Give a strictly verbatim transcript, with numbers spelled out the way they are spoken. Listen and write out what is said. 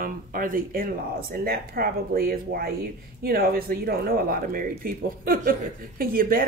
Are the in-laws, and that probably is why you, you know, obviously you don't know a lot of married people. Exactly. You better.